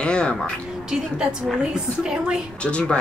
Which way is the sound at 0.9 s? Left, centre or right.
Centre.